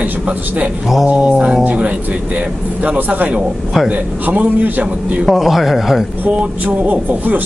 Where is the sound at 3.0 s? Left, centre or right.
Right.